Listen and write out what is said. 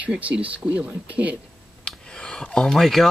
Trixie to squeal on Kid. Oh my god.